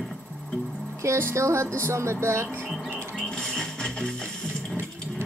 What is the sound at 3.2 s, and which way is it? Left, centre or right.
Music, centre.